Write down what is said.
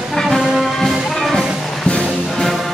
(no speech)